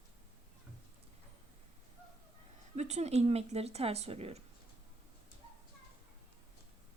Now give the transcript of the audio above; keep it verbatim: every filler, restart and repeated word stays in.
Bütün ilmekleri ters örüyorum.